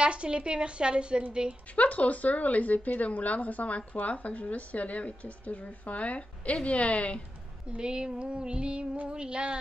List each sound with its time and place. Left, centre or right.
0.0 s a woman's voice: right
1.8 s a woman's voice: left
7.7 s female singing: right
8.2 s a woman's voice: right